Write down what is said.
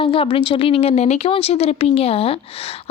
அப்படின்னு சொல்லி நீங்கள் நினைக்கவும் செய்திருப்பீங்க.